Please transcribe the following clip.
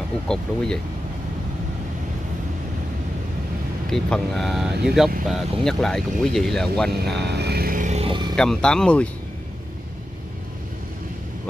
U cục đó quý vị. Cái phần dưới gốc cũng nhắc lại cùng quý vị là hoành 180.